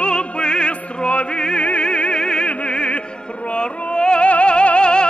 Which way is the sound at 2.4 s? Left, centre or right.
Left.